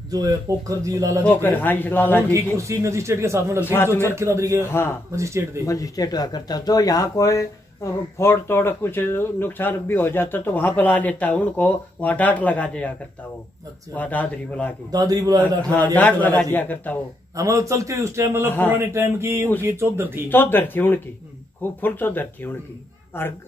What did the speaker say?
जो है पोखर जी लाला जी, पोखर, हाँ, इस लाला जी की कुर्सी मजिस्ट्रेट के साथ में डलती, जो चरखी दादरी के, हाँ, मजिस्ट्रेट थे। मजिस्ट्रेट हुआ करता। जो यहाँ कोई फोड़ तोड़ कुछ नुकसान भी हो जाता तो वहां बुला लेता उनको, वहां डांट लगा दिया करता वो। अच्छा। वहाँ दादरी बुला के, दादरी बुला, हाँ, डांट लगा दिया करता वो। मतलब चलते उस टाइम, मतलब हाँ, पुराने टाइम की उनकी चौधर थी, चौधर थी उनकी, खूब फुल चौधर थी उनकी। और।